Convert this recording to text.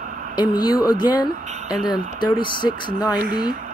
MU again, and then 3690.